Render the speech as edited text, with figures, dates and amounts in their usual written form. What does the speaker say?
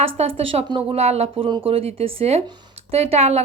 আস্তে আস্তে স্বপ্নগুলো আল্লাহ পূরণ করে দিতেছে। তো এটা আল্লাহর।